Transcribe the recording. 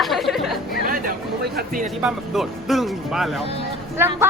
ไม่เดี๋ยวมึงไป cut scene ที่บ้านแบบโดดตึ้งอยู่บ้านแล้ว ลำบ